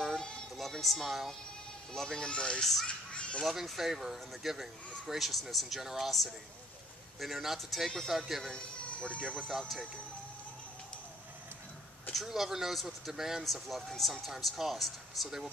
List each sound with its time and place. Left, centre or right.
0.0 s a sound: centre
0.6 s speech: centre
2.0 s speech: centre
2.2 s speech: left
2.6 s speech: centre
2.9 s a sound: left
3.4 s speech: centre
8.5 s speech: centre
9.5 s speech: centre
12.3 s speech: centre